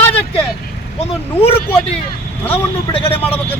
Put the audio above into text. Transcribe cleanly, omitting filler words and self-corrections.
ಸಮಾಜಕ್ಕೆ ಒಂದು 100 ಕೋಟಿ ಹಣವನ್ನು ಬಿಡುಗಡೆ ಮಾಡಬೇಕಂತ.